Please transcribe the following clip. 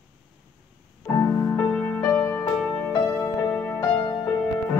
(no speech)